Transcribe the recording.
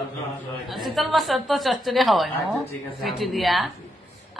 শীতল মাছের তো চচ্চড়ি খাওয়াই। আচ্ছা, ঠিক আছে। পেটি দিয়া।